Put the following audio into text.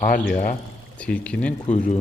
Alya tilkinin kuyruğunu.